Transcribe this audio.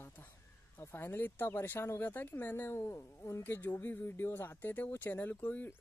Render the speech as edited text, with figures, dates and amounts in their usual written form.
था। और फाइनली इतना परेशान हो गया था कि मैंने उनके जो भी वीडियोस आते थे वो चैनल को ही।